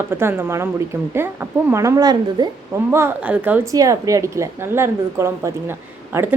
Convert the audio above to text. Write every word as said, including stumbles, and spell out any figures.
அப்போ தான் அந்த மணம் பிடிக்கும்ட்டு. அப்போது மணமெலாம் இருந்தது. ரொம்ப அது கவுச்சியாக அப்படி அடிக்கலை, நல்லா இருந்தது குழம்பு பார்த்திங்கன்னா. அடுத்த.